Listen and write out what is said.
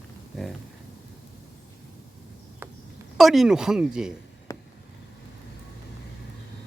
예. 어린 황제.